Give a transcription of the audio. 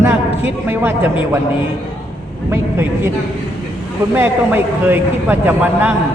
น่าคิดไม่ว่าจะมีวันนี้ ไม่เคยคิด คุณแม่ก็ไม่เคยคิดว่าจะมานั่ง